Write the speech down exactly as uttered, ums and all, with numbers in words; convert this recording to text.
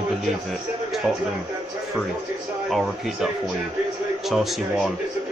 Believe it, Tottenham three. I'll repeat that for you. Chelsea one.